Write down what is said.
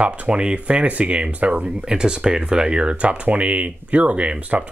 Top 20 fantasy games that were anticipated for that year, top 20 Euro games, top